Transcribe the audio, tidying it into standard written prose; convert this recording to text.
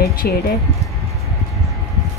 Shade है।